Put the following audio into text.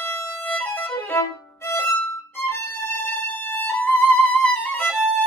(no speech)